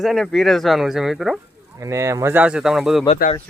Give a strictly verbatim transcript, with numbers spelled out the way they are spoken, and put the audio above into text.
છે ને પીરસવાનું છે મિત્રો, અને મજા આવશે, તમને બધું બતાવશું.